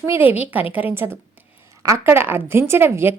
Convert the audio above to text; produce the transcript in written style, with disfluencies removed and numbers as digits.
లక్ష్మీదేవి కనికరించదు. అక్కడ అర్థించిన వ్యక్తి.